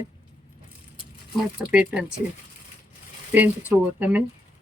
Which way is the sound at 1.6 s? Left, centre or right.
Centre.